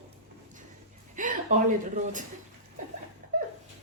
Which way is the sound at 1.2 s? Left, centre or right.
Centre.